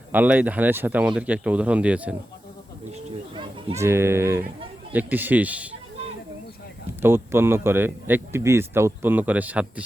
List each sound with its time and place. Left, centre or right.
0.1 s speech: centre
3.3 s children playing: right
3.8 s speech: centre
7.0 s speech: centre